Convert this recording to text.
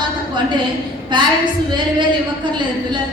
తక్కువ. అంటే పేరెంట్స్ వేలు వేలు ఇవ్వక్కర్లేదు పిల్లలకి.